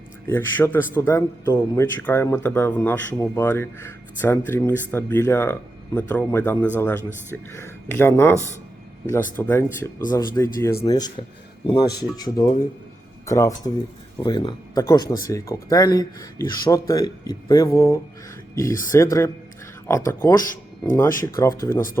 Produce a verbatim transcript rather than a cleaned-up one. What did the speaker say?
Якщо ти студент, то ми чекаємо тебе в нашому барі в центрі міста біля метро Майдан Незалежності. Для нас, для студентів, завжди діє знижка на наші чудові крафтові вина. Також у нас є і коктейлі, і шоти, і пиво, і сидри, а також наші крафтові настойки.